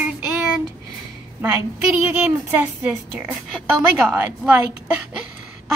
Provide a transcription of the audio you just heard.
And my video game obsessed sister. Oh my god, like,